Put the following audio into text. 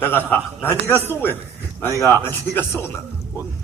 だから。何がそうやねん。何が？何がそうなん？本。